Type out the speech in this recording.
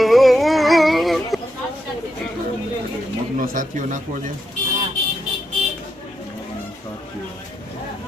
મગનો સાથીઓ નાખવો છે. મગનો સાથીઓ.